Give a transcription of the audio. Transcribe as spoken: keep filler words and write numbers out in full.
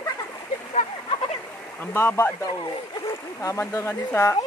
Ang baba daw. Taman daw nga ni sa.